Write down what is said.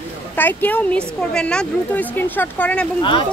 তাই কেউ মিস করবেন না, দ্রুত স্ক্রিনশট করেন এবং দ্রুত।